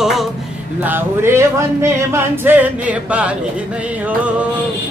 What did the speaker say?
लाहुरे भन्ने मान्छे नेपाली नै हो।